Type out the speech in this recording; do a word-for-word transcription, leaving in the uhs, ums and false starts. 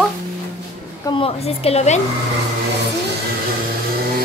Como si es que lo ven. Así.